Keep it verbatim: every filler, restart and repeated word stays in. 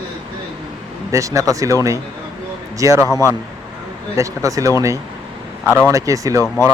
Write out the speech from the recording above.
দেশ নেতা ছিল উনি। জিয়াউর রহমান দেশ নেতা ছিল উনি। আরও অনেকেই ছিল।